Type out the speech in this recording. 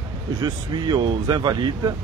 Je suis aux Invalides.